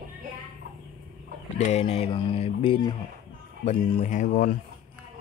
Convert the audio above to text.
Đề này bằng pin hoặc bình 12V.